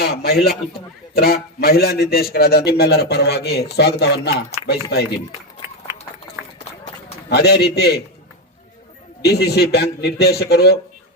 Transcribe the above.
ಮಹಿಳಾ ಕ್ಷೇತ್ರ ಮಹಿಳಾ ನಿರ್ದೇಶಕರಾದ ನಿಮ್ಮೆಲ್ಲರ ಪರವಾಗಿ ಸ್ವಾಗತವನ್ನ ಬಯಸ್ತಾ ಇದ್ದೀವಿ. ಅದೇ ರೀತಿ ಡಿಸಿಸಿ ಬ್ಯಾಂಕ್ ನಿರ್ದೇಶಕರು.